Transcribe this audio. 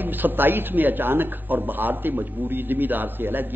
27 में अचानक और बहालत मजबूरी ज़मींदार से अलहदगी।